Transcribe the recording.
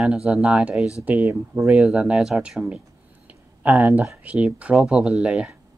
The night is dim, read the letter to me. And he probably.